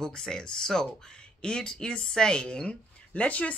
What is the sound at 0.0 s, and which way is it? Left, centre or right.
Speech, centre.